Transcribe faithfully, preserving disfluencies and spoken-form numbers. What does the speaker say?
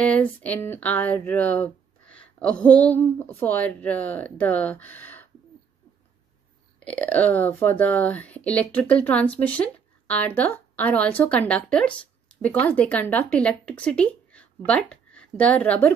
In our uh, home for uh, the uh, for the electrical transmission are the are also conductors because they conduct electricity, but the rubber.